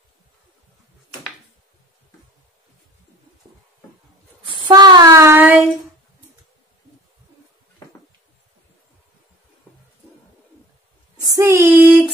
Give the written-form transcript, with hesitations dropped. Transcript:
5, 6.